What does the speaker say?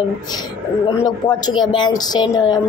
हम लोग पहुंच चुके हैं बैंड स्टैंड। हम।